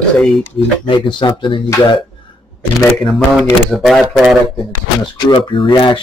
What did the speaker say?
Say you're making something and you're making ammonia as a byproduct, and it's going to screw up your reaction.